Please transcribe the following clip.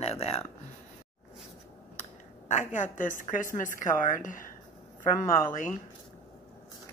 Know that. I got this Christmas card from Molly.